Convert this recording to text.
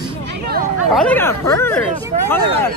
Carla got first. Carla got.